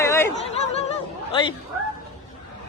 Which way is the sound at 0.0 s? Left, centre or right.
Centre.